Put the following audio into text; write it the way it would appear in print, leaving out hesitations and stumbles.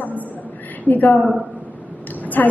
样子的一个。